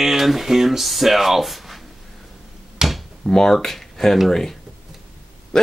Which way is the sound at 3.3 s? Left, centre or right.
Centre.